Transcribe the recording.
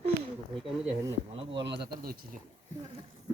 এই কারণে দেখেন নাই মানে বোয়াল মাছ তার দই ছিল।